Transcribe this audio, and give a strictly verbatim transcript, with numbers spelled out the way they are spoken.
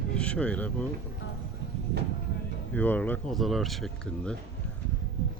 Şöyle bu yuvarlak odalar şeklinde.